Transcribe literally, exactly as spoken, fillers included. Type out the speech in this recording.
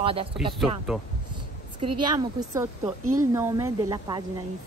Qui Adesso capiamo. Sotto. Scriviamo qui sotto il nome della pagina Instagram.